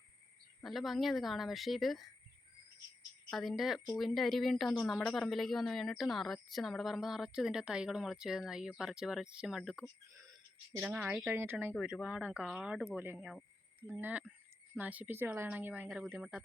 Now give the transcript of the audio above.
നല്ല ഭംഗിയത് കാണാൻ. പക്ഷേ ഇത് അതിന്റെ പൂവിന്റെ അരി വീണിട്ടാന്ന് തോന്നുന്നു നമ്മുടെ പറമ്പിലേക്ക് വന്ന് വീണിട്ട് നിറച്ച് നമ്മുടെ പറമ്പ് നിറച്ച് ഇതിന്റെ തൈകൾ മുളച്ച് വരുന്നത്. അയ്യോ, പറിച്ച് പറിച്ച് മടുക്കും. ഇതങ്ങ് ആയി കഴിഞ്ഞിട്ടുണ്ടെങ്കിൽ ഒരുപാട് കാട് പോലെ അങ്ങാവും. പിന്നെ നശിപ്പിച്ച് കളയണമെങ്കിൽ ഭയങ്കര ബുദ്ധിമുട്ടാണ്.